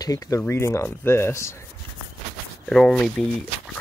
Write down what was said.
Take the reading on this. It'll only be a